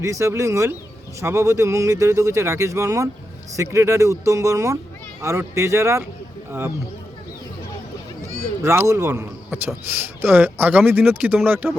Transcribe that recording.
রিসাবলিং হল। সভাপতি মুখ নির্ধারিত করেছে রাকেশ বর্মন, সেক্রেটারি উত্তম বর্মন আর ট্রেজারার রাহুল বর্মন। আচ্ছা, তো আগামী দিনত কি তোমরা একটা